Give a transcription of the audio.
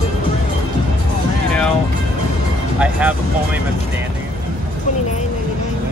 You know, I have only been standing. $29.99.